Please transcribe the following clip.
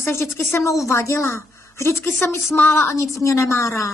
Se vždycky se mnou vadila. Vždycky se mi smála a nic mě nemá ráda.